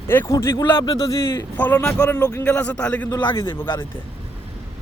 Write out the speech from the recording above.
এই খুঁটিগুলো আপনি যদি ফলো না করেন লুকিং গ্লাসে, তাহলে কিন্তু লাগিয়ে দেবো গাড়িতে।